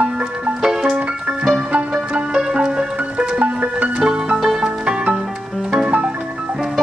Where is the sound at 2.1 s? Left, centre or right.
Right.